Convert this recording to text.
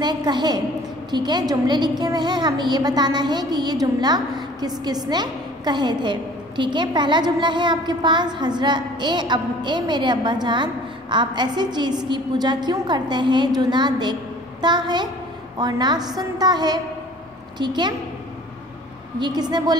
कहे। ठीक है, जुमले लिखे हुए हैं, हमें ये बताना है कि ये जुमला किस किस ने कहे थे। ठीक है, पहला जुमला है आपके पास, हज़रत ए मेरे अब्बा जान, आप ऐसी चीज़ की पूजा क्यों करते हैं जो ना देखता है और ना सुनता है। ठीक है, ये किसने बोले?